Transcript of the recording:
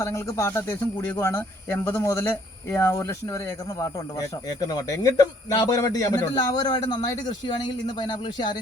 സ്ഥലങ്ങൾക്ക് പാട്ടം അത്യാവശ്യം കൂടിയേക്കുവാണ്. 80 മുതൽ 1 ലക്ഷം രൂപ വരെ ഏക്കറിന് പാട്ടമുണ്ട് വർഷം. ഏക്കറിന് പാട്ടം എങ്ങിട്ടും ലാഭകരമായിട്ട് ചെയ്യാൻ പറ്റും. ലാഭകരമായിട്ട് നന്നായിട്ട് കൃഷി ചെയ്യുകയാണെങ്കിൽ ഇന്ന് പൈനാപ്പിൾ കൃഷി ആരും.